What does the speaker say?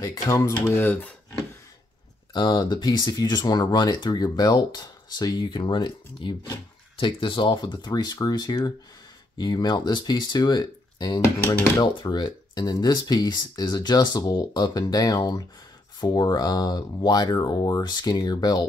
It comes with the piece if you just want to run it through your belt. So you can run it, you take this off with the three screws here, you mount this piece to it, and you can run your belt through it. And then this piece is adjustable up and down for wider or skinnier belt.